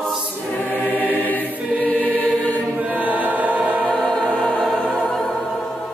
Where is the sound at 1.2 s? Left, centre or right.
Left.